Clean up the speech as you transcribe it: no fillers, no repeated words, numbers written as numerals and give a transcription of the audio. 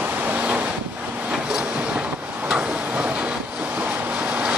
(no speech)